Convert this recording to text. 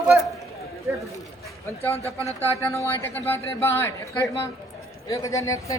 55, 56, 58, 9, 8, 51, 32, 62, 61માં 1061.